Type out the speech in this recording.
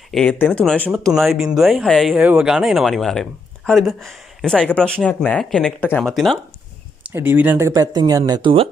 ඒත් එන්නේ 3.3066 ඔය ගාන එනවා අනිවාර්යයෙන්ම. හරිද? ඒ නිසා ඒක ප්‍රශ්නයක් නෑ. කෙනෙක්ට කැමති නම් ඩිවිඩන්ඩ් එක පැත්තෙන් යන්නේ නැතුව.